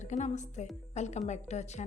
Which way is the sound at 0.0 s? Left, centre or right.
Left.